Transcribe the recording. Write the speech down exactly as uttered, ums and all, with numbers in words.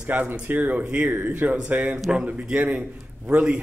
This guy's material here, you know what I'm saying, from the beginning really.